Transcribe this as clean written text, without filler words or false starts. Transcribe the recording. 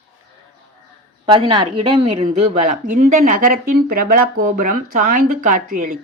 16. இடமிருந்து வலம். இந்த நகரத்தின் பிரபல கோபுரம் சாய்ந்து காட்சியளிக்கும்.